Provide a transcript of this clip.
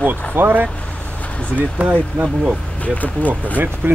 Вот фары залетает на блок. Это плохо. Но это, в принципе,